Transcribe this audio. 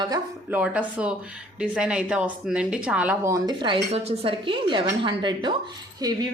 Lotus design అయితే వస్తుందండి. చాలా బాగుంది. ప్రైస్ వచ్చేసరికి 1100. హెవీ.